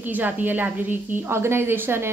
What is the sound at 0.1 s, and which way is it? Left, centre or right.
A woman's voice, right.